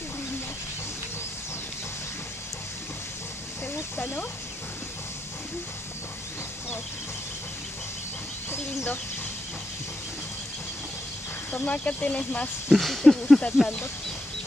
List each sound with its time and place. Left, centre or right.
11.5 s speech: left
12.6 s speech: centre